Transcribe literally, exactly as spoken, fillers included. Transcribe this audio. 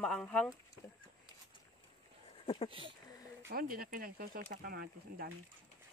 Maanghang. Oh, hindi na pinagsawsaw sa kamatis. Ang dami.